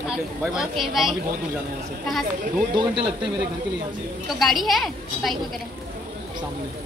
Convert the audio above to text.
Bye bye. Okay bye. अभी बहुत दूर जाना है यहाँ से। कहाँ से? दो घंटे लगते हैं मेरे घर के लिए यहाँ से। तो गाड़ी है, बाइक वगैरह? सामने।